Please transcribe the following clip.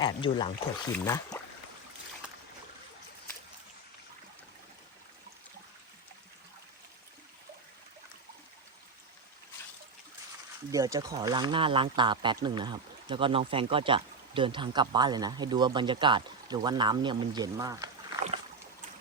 อบอยู่หลังโขดหินนะ เดี๋ยวจะขอล้างหน้าล้างตาแป๊บหนึ่งนะครับ แล้วก็น้องแฟงก็จะเดินทางกลับบ้านเลยนะ ให้ดูว่าบรรยากาศหรือว่าน้ำเนี่ยมันเย็นมาก